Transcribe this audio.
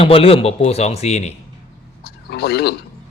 ยังบ่ลืมบ่ปู24นี่ บ่ลืม